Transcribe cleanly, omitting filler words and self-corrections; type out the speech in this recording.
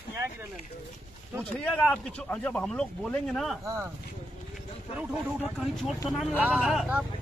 पूछिएगा आपकी जब हम लोग बोलेंगे ना, फिर उठो उठो उठो, कहीं चोट तो ना लगा है।